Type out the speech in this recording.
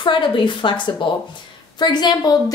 Incredibly flexible. For example,